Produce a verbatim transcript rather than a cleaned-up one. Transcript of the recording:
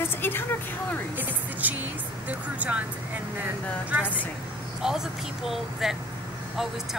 That's eight hundred calories. It's the cheese, the croutons, and the, And the dressing. dressing. All the people that always tell